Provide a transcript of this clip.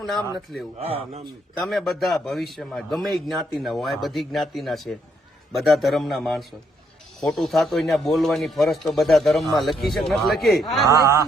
નામ નથી લેવું. તમે બધા ભવિષ્યમાં ગમે એ જ્ઞાતિના હોય, બધી જ્ઞાતિના છે, બધા ધર્મના માણસો, ખોટું થતું હોય ત્યાં બોલવાની ફરજ તો બધા ધર્મમાં લખી છે કે નથી લખી?